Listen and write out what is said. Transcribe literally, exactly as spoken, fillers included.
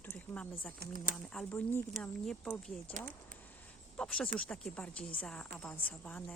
Których mamy, zapominamy albo nikt nam nie powiedział, poprzez już takie bardziej zaawansowane.